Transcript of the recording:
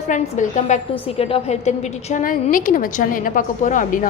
Friends, welcome back to Secret of Health and Beauty channel. இன்றைக்கி நம்ம channel என்ன பார்க்க போகிறோம் அப்படின்னா,